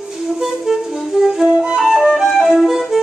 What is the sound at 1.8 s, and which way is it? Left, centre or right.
Flute, centre.